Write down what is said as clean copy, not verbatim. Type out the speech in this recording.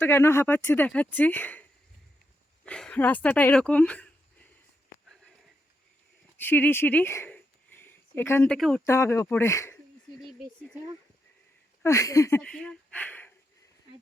তো কেন হাঁপাচ্ছি দেখাচ্ছি। রাস্তাটা এরকম সিঁড়ি সিঁড়ি, এখান থেকে উঠতে হবে ওপরে। সিঁড়ি বেশি।